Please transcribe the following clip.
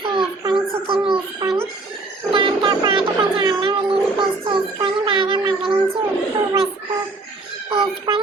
వేసుకొని, చికెన్ వేసుకొని, దాంతోపాటు కొంచెం అల్లం వెల్లుల్లి పేస్ట్ వేసుకొని, బాగా మగ్గనించి ఉప్పు పసుపు వేసుకొని.